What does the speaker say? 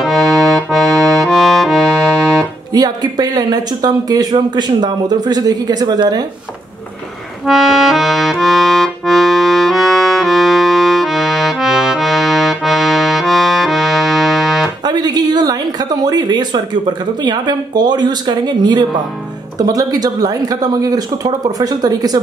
ये आपकी पहली लाइन अच्युतम केशवम कृष्ण दामोदरम। फिर से देखिए कैसे बजा रहे हैं। अभी देखिए ये जो लाइन खत्म हो रही है रे स्वर के ऊपर खत्म, तो यहाँ पे हम कॉर्ड यूज करेंगे नीरे पा। तो मतलब कि जब लाइन खत्म होगी, अगर इसको थोड़ा प्रोफेशनल तरीके से